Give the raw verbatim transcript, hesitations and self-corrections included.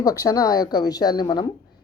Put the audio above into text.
పక్షాన ఆ యొక్క విషయాల్ని మనం.